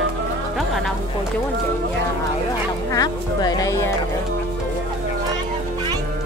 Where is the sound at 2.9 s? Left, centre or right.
Centre.